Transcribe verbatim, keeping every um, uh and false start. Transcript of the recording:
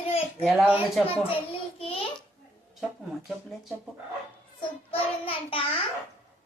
ఎలా ఉందో చెప్పు. చెల్లెలకి. చెప్పమ్మా, చెప్పులే, చెప్పు. సూపర్ ఉందంట.